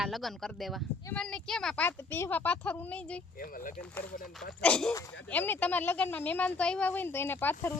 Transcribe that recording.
આ લગન કરી દેવા. મહેમાનને કેમ આ પીવા પાથરવું નહીં જોઈ? એમાં લગન કરવાના ને પાછા. એમને તમારા લગનમાં મહેમાન તો આવ્યા હોય ને તો એને પાથરવું.